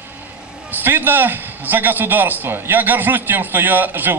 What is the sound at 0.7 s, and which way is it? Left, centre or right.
A man's voice, right.